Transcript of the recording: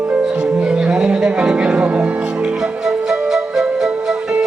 வேற வேலையை கேட்டு பார்ப்போம்.